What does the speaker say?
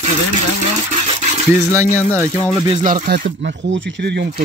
Bezlanganda aka, mana ular bezlari qaytib, mana hovuzga kiradigan bo'lib.